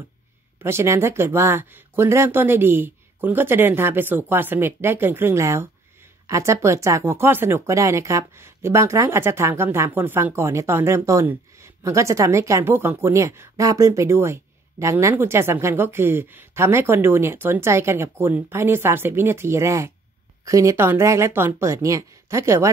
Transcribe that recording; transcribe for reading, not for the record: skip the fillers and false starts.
เพราะฉะนั้นถ้าเกิดว่าคุณเริ่มต้นได้ดี คุณก็จะเดินทางไปสู่ความสำเร็จได้เกินครึ่งแล้ว อาจจะเปิดจากหัวข้อสนุกก็ได้นะครับ หรือบางครั้งอาจจะถามคำถามคนฟังก่อนในตอนเริ่มต้น มันก็จะทำให้การพูดของคุณเนี่ยราบรื่นไปด้วย ดังนั้นกุญแจสำคัญก็คือทำให้คนดูเนี่ยสนใจกันกับคุณภายใน 30 วินาทีแรก คือในตอนแรกและตอนเปิดเนี่ย ถ้าเกิดว่า